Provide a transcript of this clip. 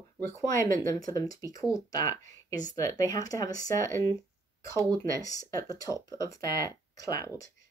Requirement then for them to be called that is that they have to have a certain coldness at the top of their cloud.